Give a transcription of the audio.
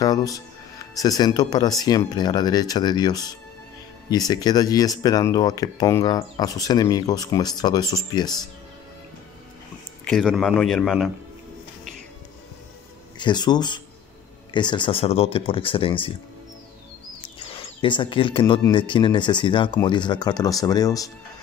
Pecados, se sentó para siempre a la derecha de Dios y se queda allí esperando a que ponga a sus enemigos como estrado de sus pies. Querido hermano y hermana, Jesús es el sacerdote por excelencia. Es aquel que no tiene necesidad, como dice la carta a los Hebreos,